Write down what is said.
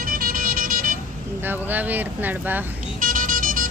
గబగబా ఏరుతున్నాడు బా.